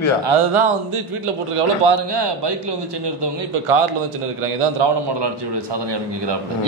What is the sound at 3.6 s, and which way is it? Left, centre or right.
A man's voice, right.